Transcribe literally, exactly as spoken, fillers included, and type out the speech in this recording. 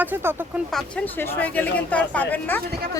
আছে ততক্ষণ পাচ্ছেন, শেষ হয়ে গেলে কিন্তু আর পাবেন না। তো।